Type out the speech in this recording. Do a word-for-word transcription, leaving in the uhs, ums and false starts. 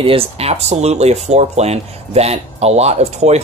It is absolutely a floor plan that a lot of toy